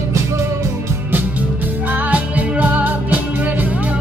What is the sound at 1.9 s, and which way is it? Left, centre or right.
Music, right.